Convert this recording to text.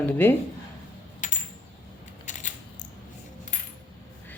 ఇది.